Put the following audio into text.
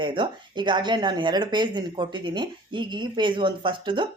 ಇದು ಈಗಾಗಲೇ ನಾನು ಎರಡು ಪೇಜ್ ನಿನ್ಗೆ ಕೊಟ್ಟಿದ್ದೀನಿ. ಈಗ ಈ ಪೇಜ್ ಒಂದು ಫಸ್ಟುದು.